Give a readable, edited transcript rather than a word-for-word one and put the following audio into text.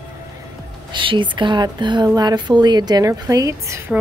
She's got the Latifolia dinner plates for